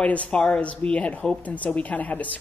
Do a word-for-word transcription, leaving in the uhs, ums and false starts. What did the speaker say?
As far as we had hoped, and so we kind of had to.